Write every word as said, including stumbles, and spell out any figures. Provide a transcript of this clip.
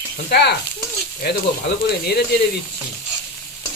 সন্তা, এ দেখো ভালো করে নেড়ে চেড়ে দিচ্ছি।